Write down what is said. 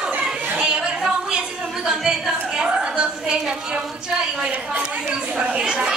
Bueno, estamos muy ansiosos, muy contentos. Gracias a todos ustedes, los quiero mucho y bueno, estamos muy felices porque ya.